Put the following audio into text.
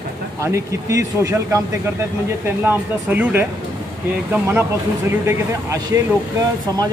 आणि किती सोशल काम ते करतायत, म्हणजे त्यांना आमचा सल्यूट आहे की एकदम मनापासून सल्यूट आहे की ते असे लोक समाज.